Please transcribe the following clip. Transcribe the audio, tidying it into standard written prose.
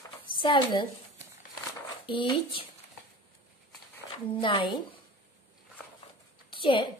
7, 8, 9, 10.